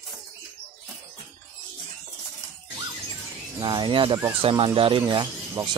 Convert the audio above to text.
Nah, ini ada poksai mandarin ya. Poksai